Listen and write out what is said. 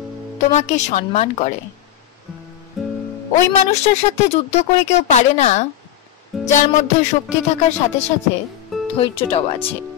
তোমাকে সম্মান করে। ওই মানুষটার সাথে যুদ্ধ করে কেউ পারে না যার মধ্যে শক্তি থাকার সাথে সাথে ধৈর্যটাও আছে।